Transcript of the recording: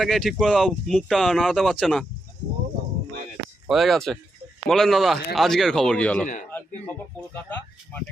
ঠিক করে দাও, মুখটা নাড়াতে পারছে না। হয়ে গেছে। বলেন দাদা, আজকের খবর কি হলো? আজকের খবর কলকাতা।